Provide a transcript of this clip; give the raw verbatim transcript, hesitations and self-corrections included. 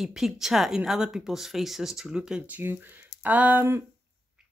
Picture in other people's faces to look at you. Um.